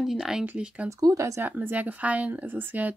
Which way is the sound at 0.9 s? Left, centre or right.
Right.